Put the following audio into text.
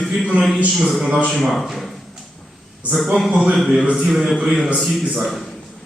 Підкріплено іншими законодавчими актами. Закон поглиблює розділення України на схід і захід.